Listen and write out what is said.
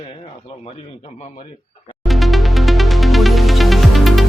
అసలు మరి అమ్మ మరి. Audio Jungle.